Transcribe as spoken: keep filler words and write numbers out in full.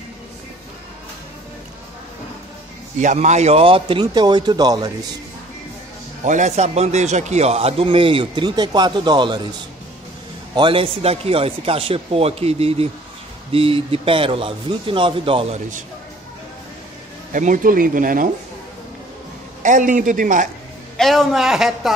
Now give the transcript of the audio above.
E a maior, trinta e oito dólares. Olha essa bandeja aqui, ó. A do meio, trinta e quatro dólares. Olha esse daqui, ó. Esse cachepô aqui de, de, de, de pérola, vinte e nove dólares. É muito lindo, né não? É lindo demais. É ou não é arretado?